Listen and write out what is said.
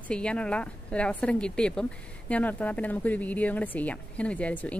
ചെയ്യാനുള്ള ഒരവസരം കിട്ടിയപ്പം ഞാൻ ഓർത്തതാ പിന്നെ നമുക്കൊരു വീഡിയോയും കൂടെ ചെയ്യാം എന്ന് വിചാരിച്ചു.